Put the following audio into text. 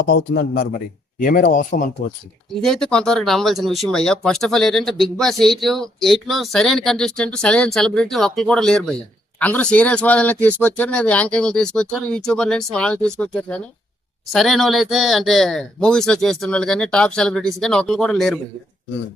అవుతుంది అంటున్నారు. మరి ఏ మేర వాస్తవం అనుకోవచ్చు? ఇదైతే కొంతవరకు నమ్మవలసిన విషయం భయ్య. First of all ఏంటంటే బిగ్ బాస్ 8లో సరైన కంటెస్టెంట్, సరైన సెలబ్రిటీ ఒక్కరు కూడా లేరు భయ్య. అందరూ సీరియల్స్ వాళ్ళని తీసుకొచ్చారు, లేదా యాంకర్లు తీసుకొచ్చారు, యూట్యూబర్లు వాళ్ళని తీసుకొచ్చారు. కానీ సరైన వాళ్ళు అయితే అంటే మూవీస్ లో చేస్తున్న వాళ్ళు కానీ టాప్ సెలబ్రిటీస్ కానీ ఒకరు కూడా లేరు భయ్య.